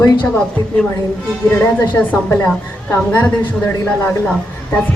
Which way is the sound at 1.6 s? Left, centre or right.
Left.